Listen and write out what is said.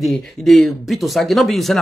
Dey beat Osagie. No be you send.